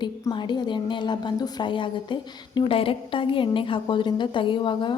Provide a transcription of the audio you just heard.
Drip ಮಾಡಿ ಅದು ಎಣ್ಣೆ ಎಲ್ಲ ಬಂದು ಫ್ರೈ ಆಗುತ್ತೆ. ನೀವು ಡೈರೆಕ್ಟಾಗಿ ಎಣ್ಣೆಗೆ ಹಾಕೋದ್ರಿಂದ ತೆಗೆಯುವಾಗ.